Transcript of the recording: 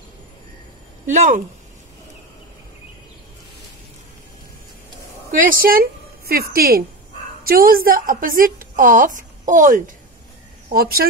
Long. Question 15. Choose the opposite of old. Options.